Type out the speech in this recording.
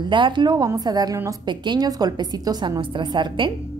Vamos a darle unos pequeños golpecitos a nuestra sartén.